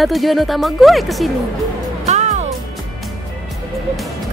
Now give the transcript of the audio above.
Tujuan utama gue kesini.